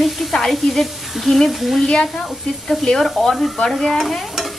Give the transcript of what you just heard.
इसकी सारी चीज़ें घी में भून लिया था, उससे इसका फ्लेवर और भी बढ़ गया है।